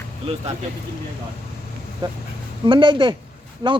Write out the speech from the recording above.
เริ่มสตาร์ท ไปกินเบียร์ก่อน មិនដេកទេ ลอง